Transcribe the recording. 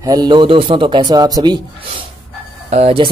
Hello दोस्तों, तो कैसे हो आप सभी। जैसे।